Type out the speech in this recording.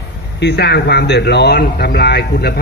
ที่สร้างความเดือดร้อนทำลายคุณภาพ